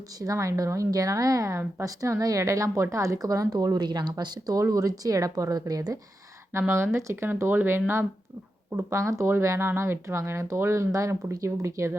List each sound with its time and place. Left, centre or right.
0.2 s speech: right
6.5 s speech: right
8.7 s speech: right